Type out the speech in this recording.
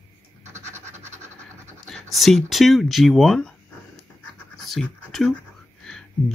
C2 G1, C2.